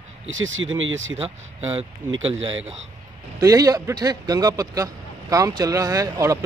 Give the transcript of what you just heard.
इसी सीधे में ये सीधा निकल जाएगा। तो यही अपडेट है गंगापथ का, काम चल रहा है और।